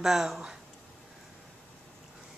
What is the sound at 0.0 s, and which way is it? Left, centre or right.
Speech, centre.